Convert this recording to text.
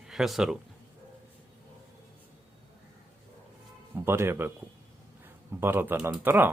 ಹೆಸರು ಬರೆಯಬೇಕು. ಬರೆದ ನಂತರ.